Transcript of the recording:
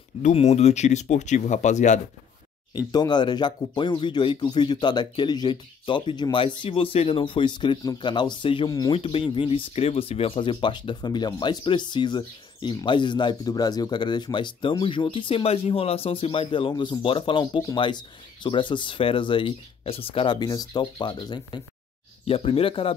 Do mundo do tiro esportivo, rapaziada. Então, galera, já acompanha o vídeo aí, que o vídeo tá daquele jeito top demais. Se você ainda não for inscrito no canal, seja muito bem-vindo, inscreva-se, venha fazer parte da família mais precisa e mais sniper do Brasil, que agradeço mais, tamo junto. E sem mais enrolação, sem mais delongas, bora falar um pouco mais sobre essas feras aí, essas carabinas topadas, hein? E a primeira carabina